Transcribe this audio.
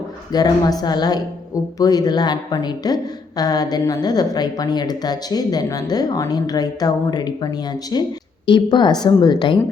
கரம் மசாலா, உப்பு இதெல்லாம் ஆட் பண்ணிவிட்டு தென் வந்து அதை ஃப்ரை பண்ணி எடுத்தாச்சு. தென் வந்து ஆனியன் ரைத்தாவும் ரெடி பண்ணியாச்சு. இப்போ அசம்பிள் டைம்.